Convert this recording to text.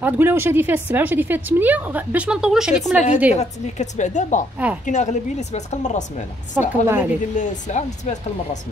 غتقول لها واش هذه فيها السبعة واش هذه فيها الثمانية، باش ما نطولوش عليكم la vidéo. اللي كتباع دابا كاين أغلبية اللي تبعت قل من راس مالها. تبارك الله عليك. ديال السلعة اللي تباعت قل من راس.